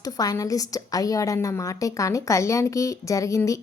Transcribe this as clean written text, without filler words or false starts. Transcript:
Finalist అయ్యాడన్న మాటే కానీ కళ్యాణ్కి జరిగింది.